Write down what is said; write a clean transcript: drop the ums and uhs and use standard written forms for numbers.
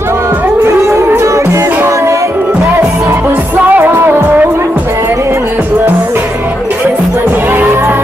That super soul, that inner glow. It's the